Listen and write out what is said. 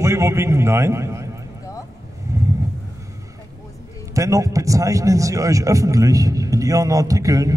Überwiegend nein. Dennoch bezeichnen sie euch öffentlich in ihren Artikeln.